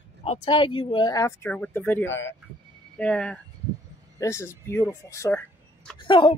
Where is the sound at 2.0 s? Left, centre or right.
Left.